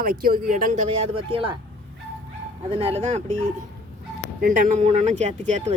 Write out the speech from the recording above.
வைக்க இடம் தேவையாது பற்றியலா? அதனால தான் அப்படி ரெண்டெண்ணம் மூணெண்ணம் சேர்த்து சேர்த்து.